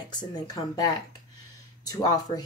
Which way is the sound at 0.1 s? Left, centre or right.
Centre.